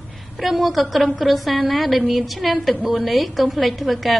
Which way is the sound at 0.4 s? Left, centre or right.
Centre.